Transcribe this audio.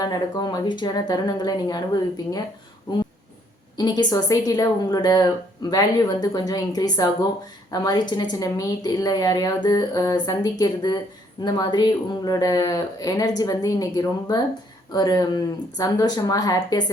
நடக்கும். மகிழ்ச்சியான தருணங்களை நீங்கள் அனுபவிப்பீங்க. இன்றைக்கி சொசைட்டியில் உங்களோட வேல்யூ வந்து கொஞ்சம் இன்க்ரீஸ் ஆகும். அது மாதிரி சின்ன சின்ன மீட் இல்லை யாரையாவது சந்திக்கிறது, இந்த மாதிரி உங்களோட எனர்ஜி வந்து இன்றைக்கி ரொம்ப ஒரு சந்தோஷமாக ஹாப்பியாக.